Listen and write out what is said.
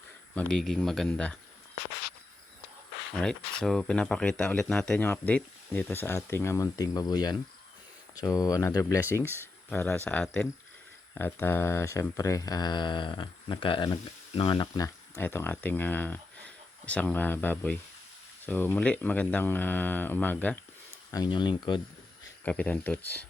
Magiging maganda. Alright, so pinapakita ulit natin yung update dito sa ating munting babuyan. So another blessings para sa atin. At syempre nanganak na itong ating isang baboy. So muli, magandang umaga. Ang inyong lingkod, Kapitan Toots.